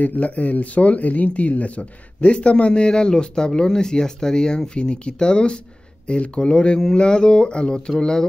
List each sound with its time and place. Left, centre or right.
0.0 s speech: left; by 8.3 s centre